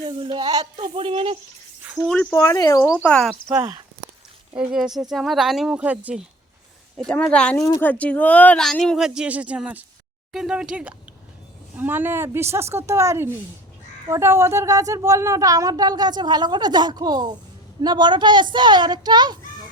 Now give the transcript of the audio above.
এগুলো এত পরিমাণে ফুল পড়ে, ও বাবা। এই যে এসেছে আমার রানী মুখার্জি, এটা আমার রানী মুখার্জি গো, রানী মুখার্জি এসেছে আমার। কিন্তু আমি ঠিক মানে বিশ্বাস করতে পারিনি, ওটা ওদের গাছের বল না, ওটা আমার ডাল গাছে। ভালো করে দেখো না, বড়টা এসছে আরেকটা।